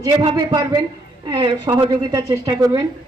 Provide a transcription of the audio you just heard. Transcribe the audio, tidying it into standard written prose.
যেভাবে পারবেন সহযোগিতার চেষ্টা করবেন।